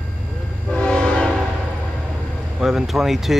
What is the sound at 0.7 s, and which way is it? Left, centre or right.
Train horn, centre.